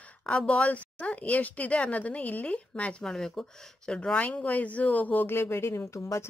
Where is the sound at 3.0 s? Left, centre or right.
Centre.